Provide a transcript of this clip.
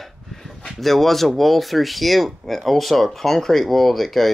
There was a wall through here, also a concrete wall that goes